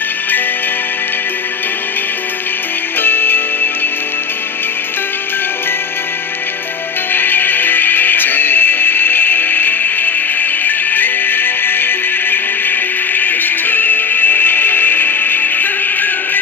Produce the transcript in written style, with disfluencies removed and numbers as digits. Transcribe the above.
Take, just take.